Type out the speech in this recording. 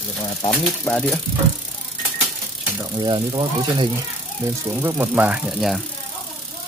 Dùng 8 lít 3 đĩa. Chuyển động thì như các bác thấy trên hình, lên xuống rất mượt mà nhẹ nhàng.